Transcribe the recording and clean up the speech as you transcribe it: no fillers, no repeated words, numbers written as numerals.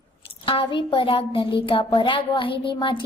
આવી પરાગનલિકા પરાગવાહિનીમાંથી.